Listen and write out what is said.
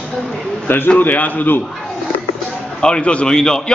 等速度等加速度。好，你做什么运动？